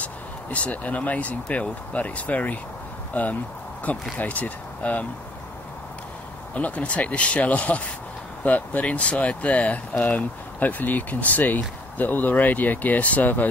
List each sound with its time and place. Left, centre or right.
0.0 s speech: left
6.5 s speech: left